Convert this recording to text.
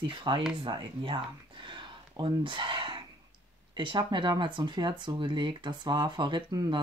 Sie frei sein, ja. Und ich habe mir damals so ein Pferd zugelegt, das war verritten,